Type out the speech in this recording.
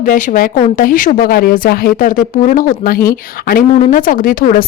द्रव्याशिवाय कोणतंही शुभ कार्य जे आहे तर ते पूर्ण होत नाही आणि म्हणूनच अगदी थोडंसं.